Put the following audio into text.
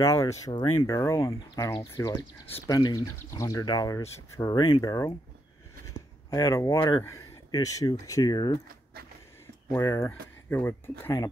For a rain barrel, and I don't feel like spending $100 for a rain barrel. I had a water issue here where it would kind of